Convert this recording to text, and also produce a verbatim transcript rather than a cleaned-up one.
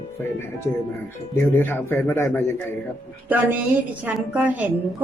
แฟนหาเจอมาครับเดี๋ยวเดี๋ยวถามแฟนว่าได้มายังไงนะครับ ตอนนี้ดิฉันก็เห็น